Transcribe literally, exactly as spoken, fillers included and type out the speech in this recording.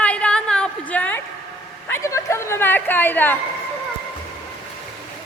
Kayra ne yapacak? Hadi bakalım Ömer Kayra.